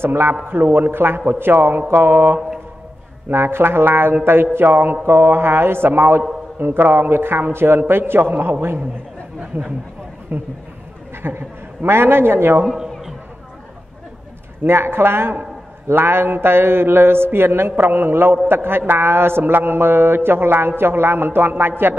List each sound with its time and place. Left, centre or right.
0.0 s a man's voice: right
0.5 s a man's voice: right
8.0 s a man's voice: right
10.3 s a man's voice: right
11.2 s a man's voice: right
12.6 s a man's voice: centre
14.6 s a man's voice: right